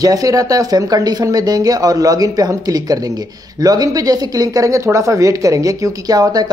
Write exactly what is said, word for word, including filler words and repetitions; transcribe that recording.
जैसे रहता है सेम कंडीशन में देंगे और लॉगिन पे हम क्लिक कर देंगे। लॉगिन पे जैसे क्लिक करेंगे थोड़ा सा वेट करेंगे, क्योंकि क्या होता है।